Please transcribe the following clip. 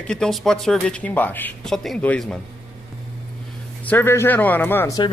Aqui tem uns potes de sorvete aqui embaixo. Só tem dois, mano. Cervejeirona, mano.